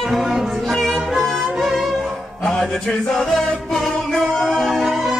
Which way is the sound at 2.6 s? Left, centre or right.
Centre.